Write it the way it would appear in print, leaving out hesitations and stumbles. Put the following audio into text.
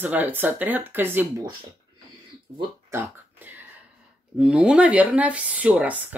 Называются отряд козибошек. Вот так. Ну, наверное, все рассказала.